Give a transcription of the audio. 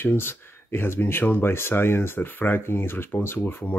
It has been shown by science that fracking is responsible for more